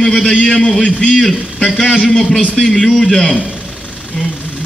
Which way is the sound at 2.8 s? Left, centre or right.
Centre.